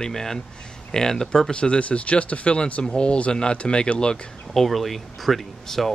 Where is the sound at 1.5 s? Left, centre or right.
Left.